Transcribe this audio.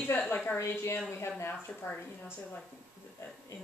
Even like our AGM, we had an after party, you know, so like in.